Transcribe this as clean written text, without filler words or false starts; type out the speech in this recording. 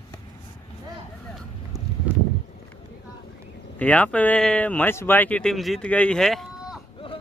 यहाँ पे महेश भाई की टीम जीत गई है।